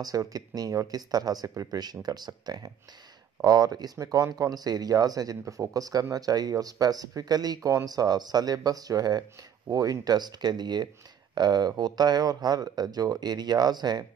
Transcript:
से और कितनी और किस तरह से प्रिपरेशन कर सकते हैं और इसमें कौन कौन से एरियाज़ हैं जिन पे फोकस करना चाहिए और स्पेसिफ़िकली कौन सा सिलेबस जो है वो इन टेस्ट के लिए होता है और हर जो एरियाज़ हैं।